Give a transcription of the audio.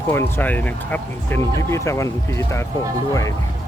โคนชัยนะครับ เป็นพิพิธภัณฑ์ผีตาโขนด้วย